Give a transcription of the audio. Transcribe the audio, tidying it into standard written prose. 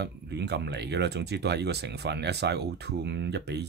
亂咁嚟嘅啦。總之都係呢個成分 SiO2 1比。